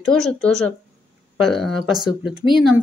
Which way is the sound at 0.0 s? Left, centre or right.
Centre.